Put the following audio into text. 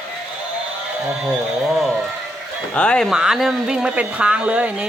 โอ้โห เอ้ยหมาเนี่ยมันวิ่งไม่เป็นทางเลยนี่